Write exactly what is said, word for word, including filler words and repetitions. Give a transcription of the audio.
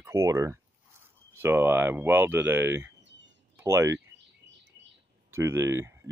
Quarter. So I welded a plate to the